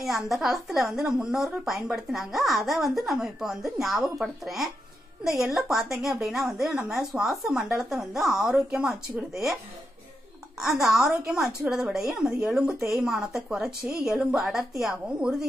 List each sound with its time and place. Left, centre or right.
0.0 s a woman's voice: centre
10.8 s a woman's voice: centre